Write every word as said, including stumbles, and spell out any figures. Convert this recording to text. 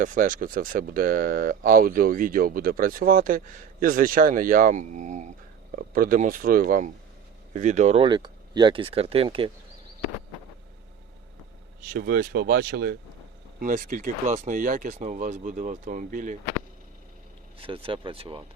Флешку, це все буде, аудіо, відео буде працювати. І, звичайно, я м, продемонструю вам відеоролик, якість картинки, щоб ви ось побачили, наскільки класно і якісно у вас буде в автомобілі все це працювати.